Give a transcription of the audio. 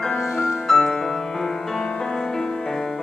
(no speech)